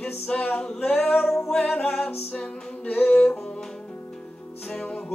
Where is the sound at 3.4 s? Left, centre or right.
Centre.